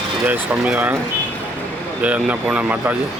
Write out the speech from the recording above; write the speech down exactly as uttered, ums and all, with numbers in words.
Jay Swaminarayan, Jay Annapurna Mataji.